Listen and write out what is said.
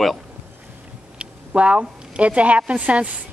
Well, it's happened since.